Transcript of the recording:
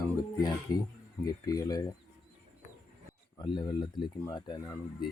വൃത്തിയാക്കി ഗപ്പികളെ നല്ല വെള്ളത്തിലേക്ക് മാറ്റാനാണ് ഉദ്ദേശിക്കുന്നത്.